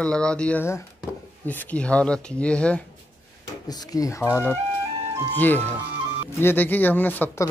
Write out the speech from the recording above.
लगा दिया है। इसकी हालत ये है, इसकी हालत ये है। ये देखिए, ये हमने 70।